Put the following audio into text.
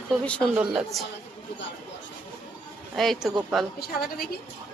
খুবই সুন্দর লাগছে। এই তো গোপাল। সাদাটা দেখি।